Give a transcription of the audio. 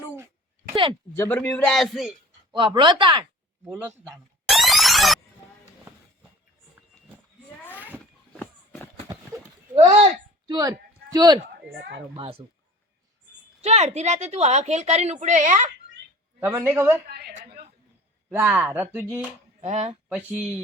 જબર બીવરાયા છે. વાપરો તાણ. બોલો તો તાણ. ચોર ચોર. એટલે તારો બાસુ. ચો અડધી રાતે તું આવા ખેલ કરીને ઉપડ્યો હે? તમને નહીં ખબર? લા રતુજી. હા. પછી.